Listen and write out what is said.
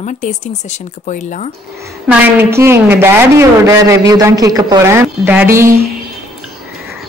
நம்ம டேஸ்டிங் செஷனுக்கு போயிடலாம். நான் இன்னைக்கு எங்க டேடியோட ரிவ்யூ தான் கேட்க போறேன். டேடி.